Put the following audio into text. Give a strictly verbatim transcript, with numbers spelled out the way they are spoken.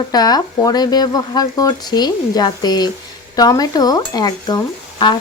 পরে ব্যবহার করছি যাতে টমেটো একদম। আর।